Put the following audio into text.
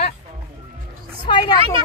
Pineapple.